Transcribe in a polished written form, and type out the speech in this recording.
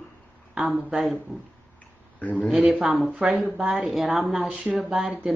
I'm available. Amen. And if I'm afraid about it and I'm not sure about it, then